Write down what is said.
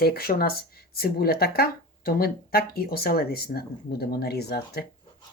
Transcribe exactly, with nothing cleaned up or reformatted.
Якщо у нас цибуля така, то ми так і оселедець будемо нарізати.